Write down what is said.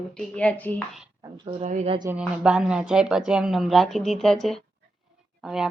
ઉઠી ગયા છીએ. આમ જો રવિરાજને એને બાંધણા ચાય પછી એમને એમ રાખી દીધા છે. હવે.